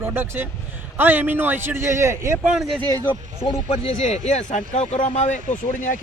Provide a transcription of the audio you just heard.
Product છે. આ amino acid જે છે એ પણ જે છે એ જો છોડ ઉપર જે છે એ છંટકાવ કરવામાં આવે તો છોડની આખી.